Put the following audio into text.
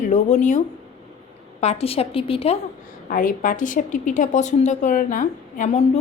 লোভনীয় পাটিসাপটি পিঠা। আর এই পাটিসাপটি পিঠা পছন্দ করে না এমন লোক।